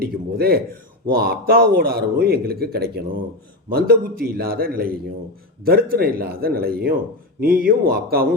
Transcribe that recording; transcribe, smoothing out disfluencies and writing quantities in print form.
போதே உன் அக்காவோட அருளும் எங்களுக்கு கிடைக்கணும். மந்த புத்தி இல்லாத நிலையையும் தரித்திரம் இல்லாத நிலையையும் நீயும் உன் அக்காவும்.